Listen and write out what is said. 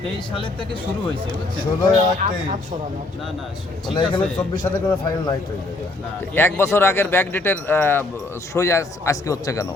23 সালের থেকে শুরু হয়েছে, বুঝছেন? 16/1/23। না না, ঠিক মানে এখানে আছে। 24 সালে কোনো ফাইল নাই তো এই জায়গায়। না, এক বছর আগের ব্যাকডেটের সই আজকে হচ্ছে কেন?